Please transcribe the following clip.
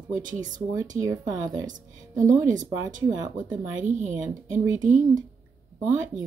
which he swore to your fathers. The Lord has brought you out with a mighty hand and redeemed, bought you.